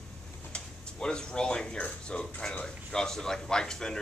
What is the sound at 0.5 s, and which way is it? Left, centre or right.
Speech, centre.